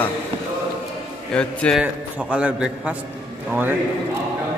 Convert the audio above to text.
এ হচ্ছে সকালের ব্রেকফাস্ট আমাদের।